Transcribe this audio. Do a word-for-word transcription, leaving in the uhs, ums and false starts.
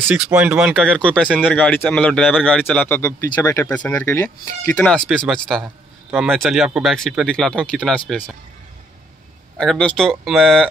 Six point one का अगर कोई पैसेंजर गाड़ी मतलब ड्राइवर गाड़ी चलाता है तो पीछे बैठे पैसेंजर के लिए कितना स्पेस बचता है। तो अब मैं चलिए आपको बैक सीट पर दिखलाता हूँ कितना स्पेस है। अगर दोस्तों मैं।